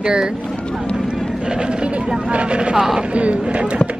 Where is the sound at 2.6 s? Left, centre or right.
Right.